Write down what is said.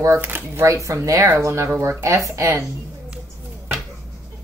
Work right from there. It will never work. FN.